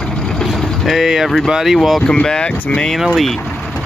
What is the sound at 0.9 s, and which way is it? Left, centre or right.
Speech, centre.